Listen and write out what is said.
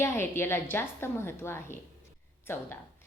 आहेत याला जास्त महत्त्व आहे. 14.